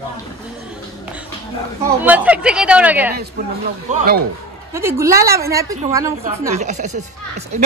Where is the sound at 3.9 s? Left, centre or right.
Right.